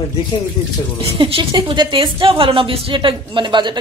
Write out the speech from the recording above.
দেখে নিতে ইচ্ছা করবে। সেটাই বোঝা, টেস্টটাও ভালো না, বৃষ্টির একটা মানে বাজারটা।